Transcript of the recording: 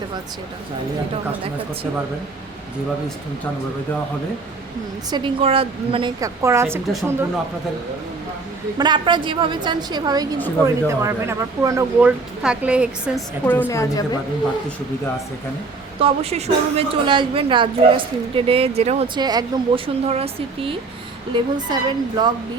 পাচ্ছি এটা। চাইলে আপনি এটাও আমরা দেখাচ্ছি। কাস্টমাইজ করতে পারবেন, যেভাবে স্টোন চান ওভাবে দেওয়া হবে। সেটিং করা, মানে করা আছে খুব সুন্দর। সেটিংটা সম্পূর্ণ আপনাদের। মানে আপনারা যেভাবে চান সেভাবেই কিন্তু করে নিতে সেভাবে দেওয়া হবে। পারবেন। আবার পুরানো গোল্ড থাকলে এক্সচেঞ্জ করেও নেওয়া Exchange করে নিতে যাবে। পারবেন, বাড়তি সুবিধা আছে এখানে। তো অবশ্যই শোরুমে চলে আসবেন রাজ জুয়েলার্স লিমিটেডে, যেটা হচ্ছে একদম Bashundhara city, level 7, block B.